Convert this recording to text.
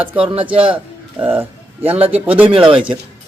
राजकारणाच्या यांना ते पदं मिळवायचे.